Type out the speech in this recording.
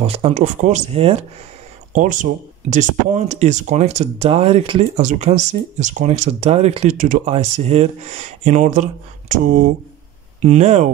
And of course here also this point is connected directly, as you can see, is connected directly to the IC here in order to know.